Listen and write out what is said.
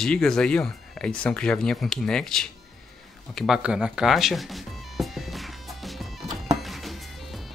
GB aí, ó. A edição que já vinha com Kinect. Ó que bacana a caixa.